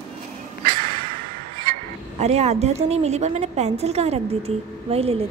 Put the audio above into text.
अरे आध्या तो नहीं मिली, पर मैंने पेंसिल कहाँ रख दी थी, वही ले लेती।